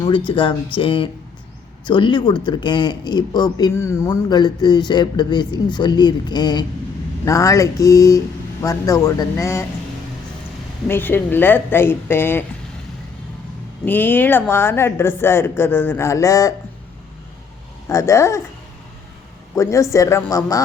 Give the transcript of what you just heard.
முடித்து காமிச்சேன், சொல்லி கொடுத்துருக்கேன். இப்போது முன்கழுத்து ஷேப்டு பேசிங் சொல்லியிருக்கேன். நாளைக்கு வந்த உடனே மிஷினில் தைப்பேன். நீளமான ட்ரெஸ்ஸாக இருக்கிறதுனால அதை கொஞ்சம் சிரமமாக.